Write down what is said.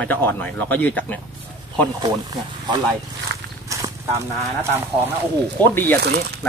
มันจะอ่อนหน่อยเราก็ยืดจากเนี่ย ท่อนโคนเนี่ยท่อนไร ตามนานะตามคลองนะโอ้โหโคตรดีอะตัวนี้นะ